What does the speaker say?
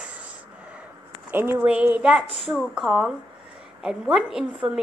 Anyway, that's Wukong. And one information.